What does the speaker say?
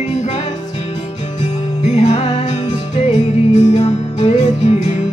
Grass behind the stadium with you.